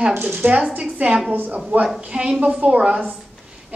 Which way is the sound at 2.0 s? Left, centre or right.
Right.